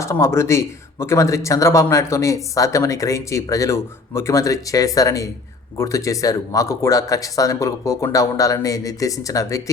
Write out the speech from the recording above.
రాష్ట్రం అభివృద్ధి ముఖ్యమంత్రి చంద్రబాబు నాయుడుతోనే సాధ్యమని గ్రహించి ప్రజలు ముఖ్యమంత్రి చేశారని గుర్తు చేశారు. మాకు కూడా కక్ష సాధింపులకు పోకుండా ఉండాలని నిర్దేశించిన వ్యక్తి.